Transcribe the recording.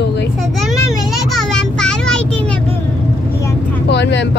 हो गई। सदर में मिलेगा, वैम्पायर वाइटी ने भी लिया था। कौन वैम्पायर?